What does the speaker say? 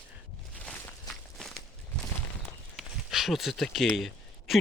Що це таке є?